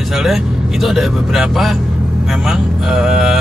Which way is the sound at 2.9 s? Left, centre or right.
Centre.